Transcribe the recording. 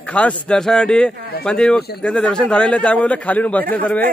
खास दर्शनासाठी, पण ते त्यांचं दर्शन झालेलं आहे, त्यामुळे खाली येऊन बसले सर्व.